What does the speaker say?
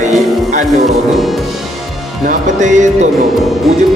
501 47 90 0.